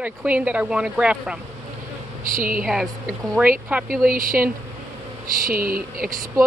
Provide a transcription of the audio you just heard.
A queen that I want to graft from. She has a great population. She exploded.